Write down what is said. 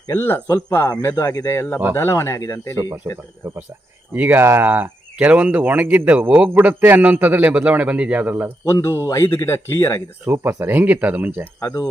ಎಲ್ಲ ಸ್ವಲ್ಪ ಮೆದು ಆಗಿದೆ, ಎಲ್ಲ ಬದಲಾವಣೆ ಆಗಿದೆ ಅಂತ ಹೇಳಿ. Super super super sir. ಈಗ ಕೆಲವೊಂದು ಒಣಗಿದ್ದ ಹೋಗ್ಬಿಡುತ್ತೆ ಅನ್ನೋಂಥದ್ರಲ್ಲಿ ಬದಲಾವಣೆ ಬಂದಿದೆಯಾ ಅದ್ರಲ್ಲ? ಒಂದು 5 ಗಿಡ ಕ್ಲಿಯರ್ ಆಗಿದೆ sir. Super sir. ಹೆಂಗಿತ್ತು ಅದು ಮುಂಚೆ? ಅದು?